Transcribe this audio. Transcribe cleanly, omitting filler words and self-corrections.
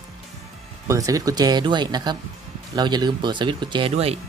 เปิดสวิตช์กุญแจด้วยนะครับ เราอย่าลืมเปิดสวิตช์กุญแจด้วย